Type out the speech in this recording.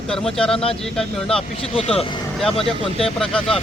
कर्मचाऱ्यांना जे काही मिळणं अपेक्षित होतं त्यामध्ये कोणत्याही प्रकारचा.